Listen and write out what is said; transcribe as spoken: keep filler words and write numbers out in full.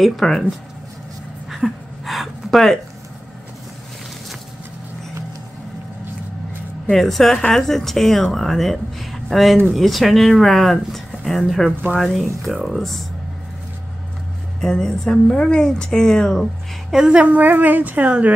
Apron. But yeah, so it has a tail on it, and then you turn it around and her body goes. And it's a mermaid tail. It's a mermaid tail.